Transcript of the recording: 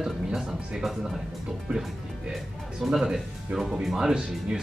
皆さんの生活の中にもどっぷり入っていて、その中で喜びもあるし、ニュース。